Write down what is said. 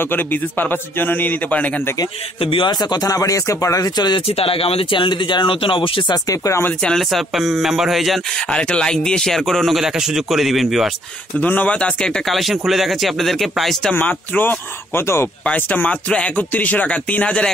করে বিজনেস পারপাসের জন্য নিয়ে নিতে পারেন এখান থেকে। তো ভিউয়ার্স, কথা না বাড়িয়ে আজকে প্রোডাক্টে চলে যাচ্ছি। তার আগে আমাদের চ্যানেলটিতে যারা নতুন অবশ্যই সাবস্ক্রাইব করে আমাদের চ্যানেলে মেম্বার হয়ে যান, আর একটা লাইক দিয়ে শেয়ার করে অন্যকে দেখার সুযোগ করে দিবেন ভিউয়ার্স। তো ধন্যবাদ। আজকে একটা কালেকশন খুলে দেখাচ্ছি আপনাদেরকে। প্রাইসটা মাত্র কত? প্রাইসটা মাত্র 3100 টাকা, 3000।